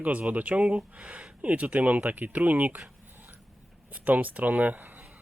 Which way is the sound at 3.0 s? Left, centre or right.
Right.